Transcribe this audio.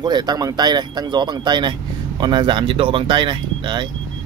Có thể tăng bằng tay này, tăng gió bằng tay này, hoặc là giảm nhiệt độ bằng tay này. Đấy.